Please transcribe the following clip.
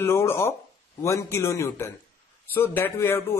Load of 1 kilonewton. So that we have to